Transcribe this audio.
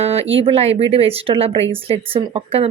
Evil ഐബീഡ് വെച്ചിട്ടുള്ള ബ്രേസ്ലെറ്റ്സും ഒക്കെ.